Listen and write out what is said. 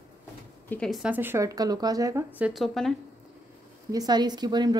ठीक है, इस तरह से शर्ट का लुक आ जाएगा, स्लिट्स ओपन है, ये सारी इसके ऊपर।